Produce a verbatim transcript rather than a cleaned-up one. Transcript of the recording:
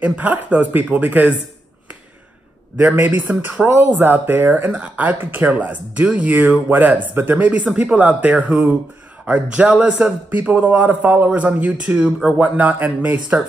impact those people, because there may be some trolls out there, and I could care less. Do you, whatevs. But there may be some people out there who are jealous of people with a lot of followers on YouTube or whatnot and may start